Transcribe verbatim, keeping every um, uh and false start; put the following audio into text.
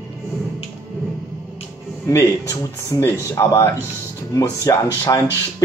Nee, tut's nicht. Aber ich muss hier anscheinend